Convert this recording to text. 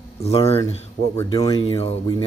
Learn what we're doing. You know, we